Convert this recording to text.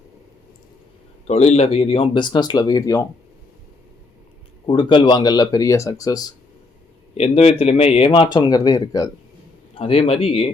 தொழிலில் வீரியம், பிஸ்னஸில் வீரியம், குடுக்கல் வாங்கல்ல பெரிய சக்ஸஸ், எந்த விதத்துலையுமே ஏமாற்றங்கிறதே இருக்காது. அதே மாதிரி.